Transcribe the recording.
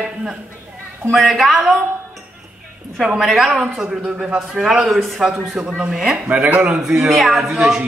Come regalo, cioè come regalo non so che lo dovrebbe fare, questo regalo dovresti fare tu secondo me. Ma il regalo non si decide.